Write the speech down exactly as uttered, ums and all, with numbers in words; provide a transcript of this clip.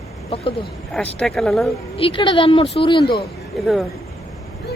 ಪಕ್ಕದು. ಅಷ್ಟೇ ಕಲಲ್ಲ. ಈ ಕಡೆದ ಅನ್ಮೋಡ್ ಸೂರ್ಯಂದು. ಇದು.